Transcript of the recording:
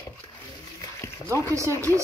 Donc c'est.